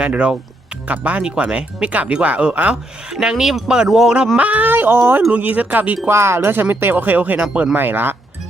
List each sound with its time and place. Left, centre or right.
0.0 s speech: centre
3.1 s speech: centre
4.4 s speech: right
6.1 s speech: right
7.8 s speech: right